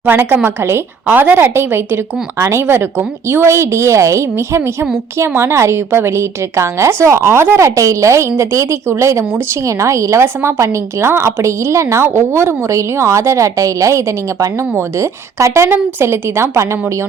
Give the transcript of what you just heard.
வணக்கம் மக்களே, ஆதார் அட்டை வைத்திருக்கும் அனைவருக்கும் UIDAI மிக மிக முக்கியமான அறிவிப்பை வெளியிட்டிருக்காங்க. ஸோ ஆதார் அட்டையில் இந்த தேதிக்குள்ளே இதை முடிச்சிங்கன்னா இலவசமாக பண்ணிக்கலாம். அப்படி இல்லைன்னா ஒவ்வொரு முறையிலையும் ஆதார் அட்டையில் இதை நீங்கள் பண்ணும்போது கட்டணம் செலுத்தி தான் பண்ண முடியும்.